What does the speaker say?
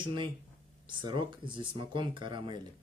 Ніжний сирок зі смаком карамелі.